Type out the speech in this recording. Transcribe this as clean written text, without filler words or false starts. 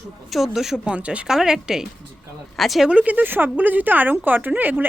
1450, colour একটাই। আচ্ছা, এগুলো কিন্তু সবগুলো যেহেতু আড়ং কটনের, এগুলো।